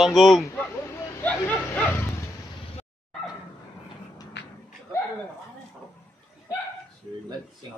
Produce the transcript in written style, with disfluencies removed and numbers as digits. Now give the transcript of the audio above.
Panggung.